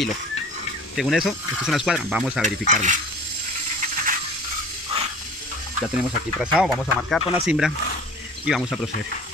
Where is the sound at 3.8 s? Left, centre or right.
Right.